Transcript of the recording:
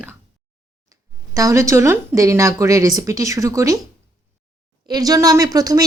তাহলে চলুন দেরি না করে রেসিপিটি শুরু করি। এর জন্য আমি প্রথমে